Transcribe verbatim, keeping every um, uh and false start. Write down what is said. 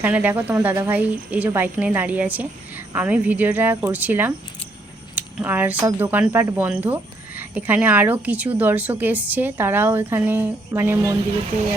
এখানে দেখো তোমার দাদাভাই এই যে বাইক নিয়ে দাঁড়িয়ে আছে, আমি ভিডিওটা করছিলাম। আর সব দোকানপাট বন্ধ। এখানে আরও কিছু দর্শক এসছে, তারাও এখানে মানে মন্দিরেতে।